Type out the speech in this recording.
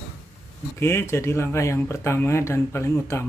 Oke, jadi langkah yang pertama dan paling utama.